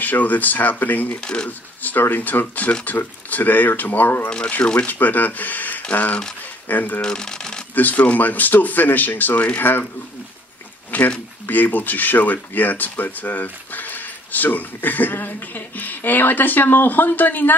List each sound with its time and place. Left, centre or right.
0.0 s speech: left
1.2 s speech: centre
1.8 s speech: left
7.0 s shuffling cards: centre
7.7 s speech: left
10.9 s speech: left